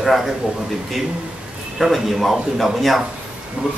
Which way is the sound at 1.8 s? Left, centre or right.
Centre.